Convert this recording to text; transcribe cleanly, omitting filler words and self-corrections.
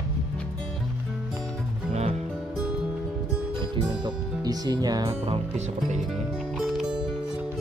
Nah, jadi untuk isinya kurang lebih seperti ini.